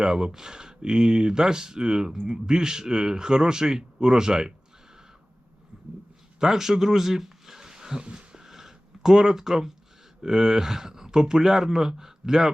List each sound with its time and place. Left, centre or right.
0.0 s speech: right
5.7 s a sound: right
6.4 s speech: centre
8.1 s dog: right
8.4 s a sound: centre
10.2 s speech: right